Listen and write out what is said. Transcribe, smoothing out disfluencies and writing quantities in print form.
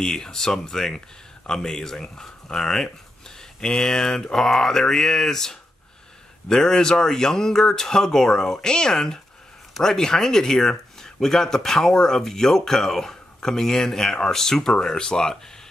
Something amazing. All right. And, oh, there he is. There is our younger Toguro. And right behind it here, we got the Power of Yoko coming in at our super rare slot.